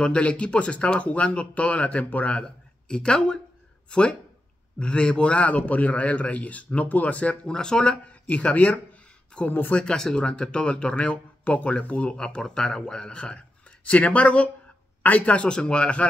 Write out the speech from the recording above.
Donde el equipo se estaba jugando toda la temporada. Y Cowell fue devorado por Israel Reyes. No pudo hacer una sola y Javier, como fue casi durante todo el torneo, poco le pudo aportar a Guadalajara. Sin embargo, hay casos en Guadalajara.